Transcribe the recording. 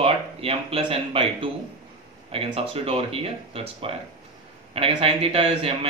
Got m plus n by 2. I can substitute over here, that square. And again sin theta is m.